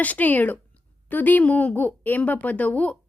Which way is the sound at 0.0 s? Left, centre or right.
Left.